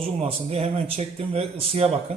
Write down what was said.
Bozulmasın diye hemen çektim ve ısıya bakın.